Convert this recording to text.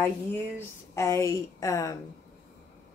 I use a